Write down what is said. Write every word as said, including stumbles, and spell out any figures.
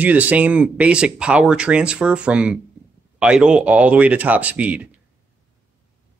You the same basic power transfer from idle all the way to top speed.